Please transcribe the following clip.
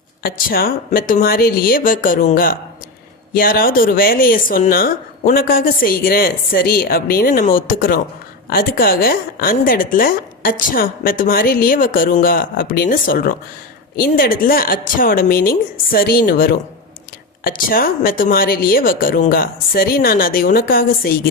अच्छा, मैं तुम्हारे लिए वह करूँगा. யாராவது ஒரு வேலையை சொன்னால் உனக்காக செய்கிறேன், சரி அப்படின்னு நம்ம ஒத்துக்கிறோம். அதுக்காக அந்த இடத்துல अच्छा, मैं तुम्हारे लिए वह करूँगा அப்படின்னு சொல்கிறோம். இந்த இடத்துல அச்சாவோட மீனிங் சரின்னு வரும். अच्छा, मैं तुम्हारे लिए वह करूँगा, சரி, நான் அதை உனக்காக செய்கிறேன்.